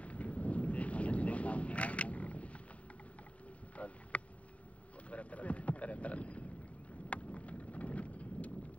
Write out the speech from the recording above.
Espera, espera, espera, espera.